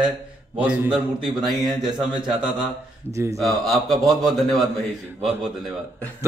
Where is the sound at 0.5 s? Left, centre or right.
Centre.